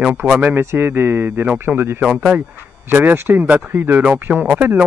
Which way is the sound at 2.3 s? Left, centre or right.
Right.